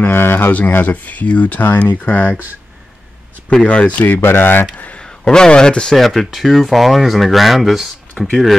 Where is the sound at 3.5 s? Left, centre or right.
Left.